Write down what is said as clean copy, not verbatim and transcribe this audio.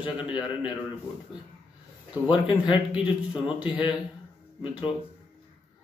चर्चा करने जा रहे हैं नेहरू रिपोर्ट में। तो work in head की जो चुनौती है मित्रों,